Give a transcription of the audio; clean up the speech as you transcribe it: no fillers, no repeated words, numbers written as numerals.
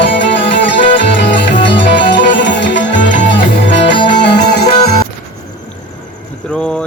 મિત્રો.